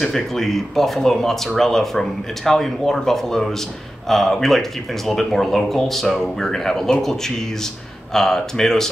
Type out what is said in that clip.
Specifically buffalo mozzarella from Italian water buffaloes. We like to keep things a little bit more local, so we're going to have a local cheese, tomato.